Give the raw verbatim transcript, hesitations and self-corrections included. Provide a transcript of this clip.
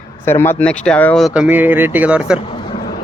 Sir, ಮತ್ತು next ಯಾವ್ಯಾವ ಕಮ್ಮಿ ರೇಟಿಗೆ ಅದಾವ್ರಿ ಸರ್?